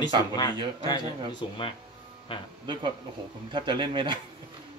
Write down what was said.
นี่สูงมาก ต่ำกว่านี้เยอะ ใช่ ใช่ครับ นี่สูงมาก ด้วยความโอ้โหผมแทบจะเล่นไม่ได้